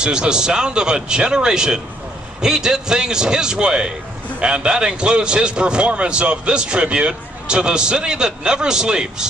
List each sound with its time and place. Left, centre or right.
0.0 s a man's voice: right